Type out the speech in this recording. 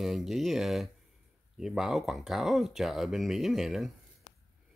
Giấy báo quảng cáo chợ bên Mỹ này đó.